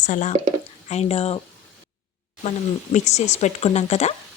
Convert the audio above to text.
Masala and మనం mix చేసి పెట్టుకున్నాం కదా.